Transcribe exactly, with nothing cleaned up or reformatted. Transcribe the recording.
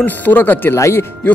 सोह्र गतेलाई यो।